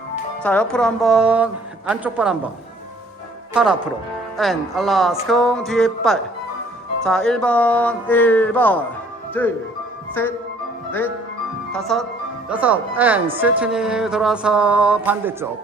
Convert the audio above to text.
자, 옆으로 한번, 안쪽 발 한번, 팔 앞으로 and 알라스콩 뒤에 발. 자, 1번, 1번, 둘, 셋, 넷, 다섯, 여섯 and 스트레칭 돌아서 반대쪽.